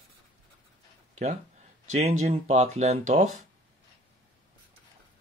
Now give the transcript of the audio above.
क्या? Change in path length of।